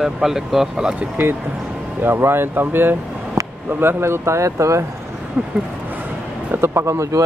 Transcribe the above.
Un par de cosas a la chiquita y a Brian también. Los le gusta esto, ¿ves? Esto es para cuando llueve.